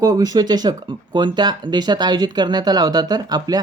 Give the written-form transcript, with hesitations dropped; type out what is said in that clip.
विश्वचषक कोणत्या देशात आयोजित करण्यात आला होता? तर आपल्या.